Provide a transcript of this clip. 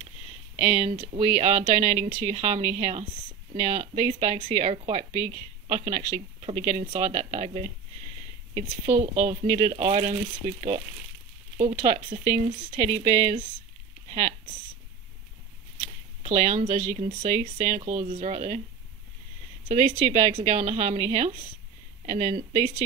And we are donating to Harmony House. Now, these bags here are quite big. I can actually probably get inside that bag there. It's full of knitted items. We've got all types of things, teddy bears, hats, clowns, as you can see. Santa Claus is right there. So these two bags are going to Harmony House, and then these two